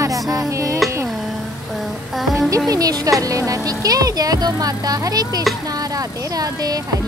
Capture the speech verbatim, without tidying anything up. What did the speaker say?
रहा है, जल्दी फिनिश कर लेना, ठीक है। जय गौ माता, हरे कृष्णा, राधे राधे, हरि।